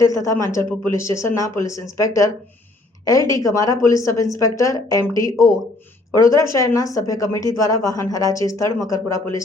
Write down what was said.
તથા માંજલપુર પોલીસ સ્ટેશનના police inspector LD Gamara, police sub inspector MTO, Vadodara શહેરના સભ્ય કમિટી દ્વારા વાહન હરાજી સ્થળ મકરપુરા પોલીસ.